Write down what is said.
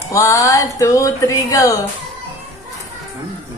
1, 2, 3, go.